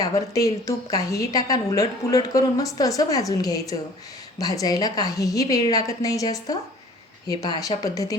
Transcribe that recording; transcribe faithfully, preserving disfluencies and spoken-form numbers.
त्यावर तेल, तूप काहीही टाका, उलट पुलट करून मस्त असं भाजून घ्यायचं. भाजायला काहीही वेळ लागत नाही जास्त. हे पहा, अशा पद्धतीने.